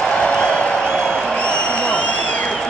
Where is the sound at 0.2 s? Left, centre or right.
Centre.